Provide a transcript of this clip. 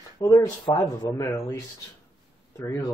Well, there's five of them, and at least three of